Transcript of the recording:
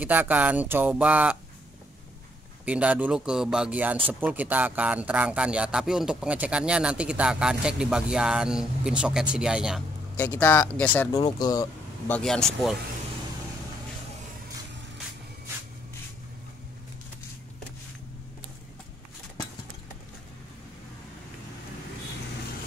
Kita akan coba pindah dulu ke bagian spool, kita akan terangkan ya. Tapi untuk pengecekannya nanti kita akan cek di bagian pin soket CDI-nya. Oke, kita geser dulu ke bagian spool.